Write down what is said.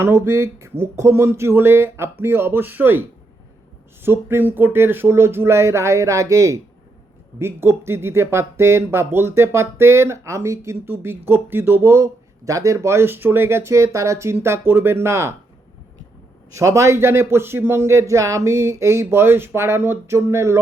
মানবিক মুখ্যমন্ত্রী হলে আপনি অবশ্যই সুপ্রিম কোর্টের 16 জুলাই রায়ের আগে বিজ্ঞপ্তি দিতে পারতেন বা বলতে পারতেন, আমি কিন্তু বিজ্ঞপ্তি দেবো, যাদের বয়স চলে গেছে তারা চিন্তা করবেন না। সবাই জানে পশ্চিমবঙ্গের যে আমি এই বয়স বাড়ানোর জন্য।